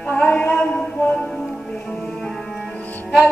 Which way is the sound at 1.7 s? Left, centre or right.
Centre.